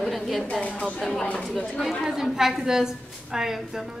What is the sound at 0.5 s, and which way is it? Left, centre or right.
Speech, left.